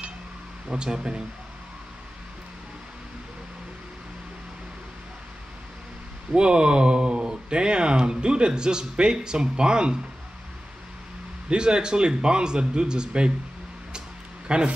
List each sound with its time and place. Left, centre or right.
0.7 s speech: centre
6.3 s speech: right
11.4 s speech: right
14.5 s speech: right